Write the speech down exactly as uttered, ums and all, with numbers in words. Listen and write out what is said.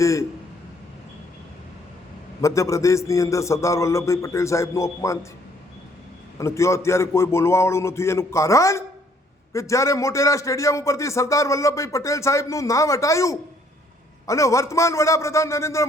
મધ્યપ્રદેશની અંદર સરદાર વલ્લભભાઈ પટેલ સાહેબનું અપમાન થયું અને ત્યાં અત્યારે કોઈ બોલવાવાળું નથી. એનું કારણ કે જ્યારે મોટેરા સ્ટેડિયમ ઉપરથી સરદાર વલ્લભભાઈ પટેલ સાહેબનું નામ હટાયું અને વર્તમાન વડાપ્રધાન નરેન્દ્ર